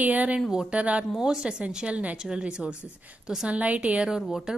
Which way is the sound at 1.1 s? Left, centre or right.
Centre.